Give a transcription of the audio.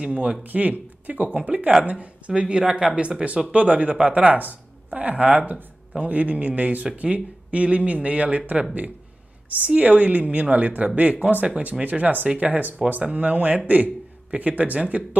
Aqui ficou complicado, né? Você vai virar a cabeça da pessoa toda a vida para trás? Tá errado. Então, eliminei isso aqui e eliminei a letra B. Se eu elimino a letra B, consequentemente, eu já sei que a resposta não é D. Porque aqui está dizendo que